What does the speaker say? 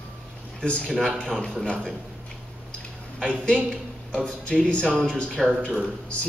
This cannot count for nothing. I think of J.D. Salinger's character, C.